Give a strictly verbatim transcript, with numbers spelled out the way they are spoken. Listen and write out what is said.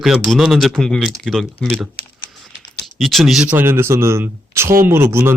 그냥 무난한 제품 공략이기도 합니다. 이천이십사 년에서는 처음으로 무난.